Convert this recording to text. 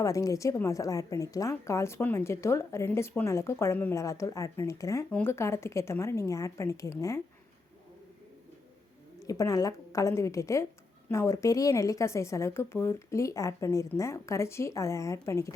வதங்கிடுச்சு. இப்போ மசாலா ஆட் பண்ணிக்கலாம். 1/4 ஸ்பூன் மஞ்சத்தூள், 2 ஸ்பூன் அளவுக்கு குழம்பு மிளகாத்தூள் ஆட் பண்ணிக்கிறேன். உங்கள் காரத்துக்கு ஏற்ற மாதிரி நீங்கள் ஆட் பண்ணிக்கோங்க. இப்போ நல்லா கலந்து விட்டுட்டு நான் ஒரு பெரிய நெல்லிக்காய் சைஸ் அளவுக்கு புளி ஆட் பண்ணியிருந்தேன். கரைச்சி அதை ஆட் பண்ணிக்கிட்டு.